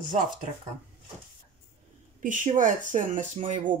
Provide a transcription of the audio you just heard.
Завтрака. Пищевая ценность моего